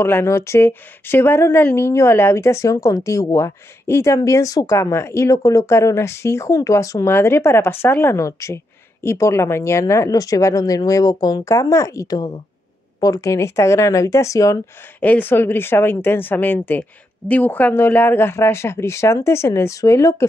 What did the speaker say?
Por la noche llevaron al niño a la habitación contigua y también su cama, y lo colocaron allí junto a su madre para pasar la noche. Y por la mañana lo llevaron de nuevo con cama y todo, porque en esta gran habitación el sol brillaba intensamente, dibujando largas rayas brillantes en el suelo que